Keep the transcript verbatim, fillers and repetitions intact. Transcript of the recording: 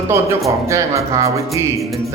ต้นเจ้าของแจ้งราคาไว้ที่